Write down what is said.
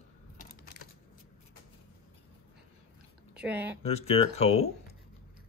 There's Gerrit Cole.